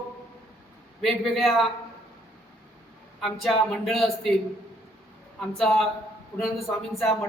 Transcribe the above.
वेगवेगळ्या आमच्या मंडळं असतील, आमचा पूर्णानंद स्वामींचा.